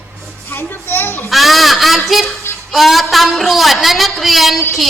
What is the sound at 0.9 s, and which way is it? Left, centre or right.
Children playing, left.